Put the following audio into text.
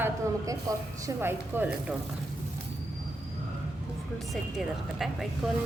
ഭാഗത്ത് നമുക്ക് കുറച്ച് വൈക്കോലിട്ട് കൊടുക്കാം. Full set ചെയ്തെടുക്കട്ടെ. വൈക്കോൽ.